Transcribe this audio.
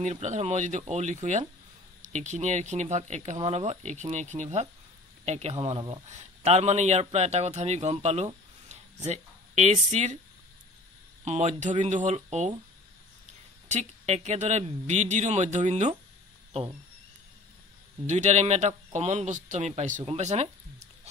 পৰা ধৰক মই যদি অ' লিখোঁ ইয়াত, এইখিনি এইখিনি ভাগ একে সমান হ'ব, এইখিনি এইখিনি ভাগ একে সমান হ'ব। তাৰ মানে ইয়াৰ পৰা এটা কথা আমি গম পালোঁ যে এ চিৰ মধ্যবিন্দু হ'ল অ', ঠিক একেদৰে বি ডিৰো মধ্যবিন্দু অ'। দুইটাৰে আমি এটা কমন বস্তু আমি পাইছোঁ, গম পাইছানে?